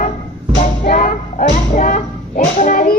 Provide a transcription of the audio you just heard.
17, 18, 19.